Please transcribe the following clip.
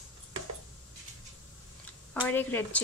और एक रेड।